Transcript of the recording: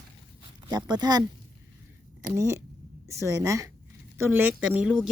จับประท่าน อันนี้สวยนะ ต้นเล็กแต่มีลูก